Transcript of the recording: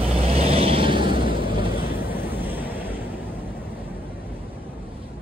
(no speech)